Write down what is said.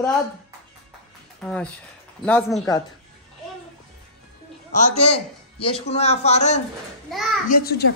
Brad? Așa, n-ați mâncat. Ade, ești cu noi afară? Da. E.